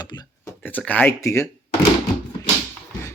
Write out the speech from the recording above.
आपलं. त्याचं काय ऐकते ग?